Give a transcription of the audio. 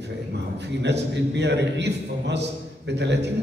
ما هو في ناس بتبيع رغيف في مصر ب 30.